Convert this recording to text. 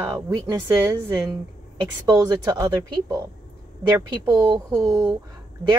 weaknesses and expose it to other people. They're people who